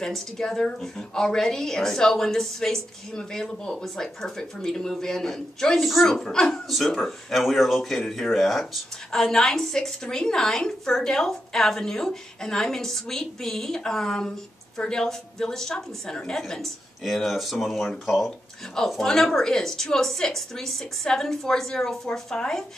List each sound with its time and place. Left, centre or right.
0.0 s a woman's voice: centre